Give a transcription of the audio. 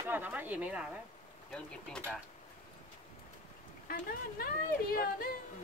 ก็สามารถอีกไหมล่ะ เดี๋ยวกินปิ้งปลา อันนั้นน้อยเดียวนึง